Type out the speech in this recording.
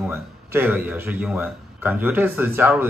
文，这个也是英文。感觉这次加入的。